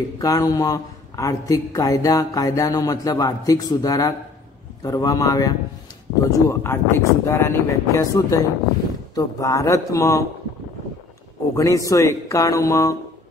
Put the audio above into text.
1991માં આર્થિક કાયદા, કાયદાનો મતલબ આર્થિક સુધારા કરવામાં આવ્યા. તો જુઓ, આર્થિક સુધારાની વ્યાખ્યા શું થઈ? તો ભારતમાં 1991માં.